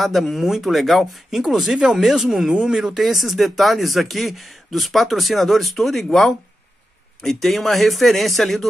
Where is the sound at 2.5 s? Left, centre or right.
Right.